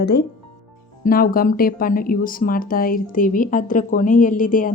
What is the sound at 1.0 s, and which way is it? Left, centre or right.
Speech, left.